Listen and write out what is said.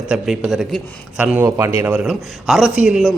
பிடிப்பதற்கு சண்முக பாண்டியன் அவர்களும் அரசியலிலும்.